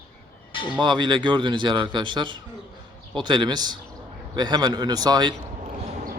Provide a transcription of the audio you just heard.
Bu maviyle gördüğünüz yer arkadaşlar otelimiz ve hemen önü sahil.